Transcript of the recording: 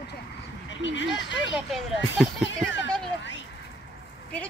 Estás sordo, Pedro. Estás sordo, te voy a sacar los... Pero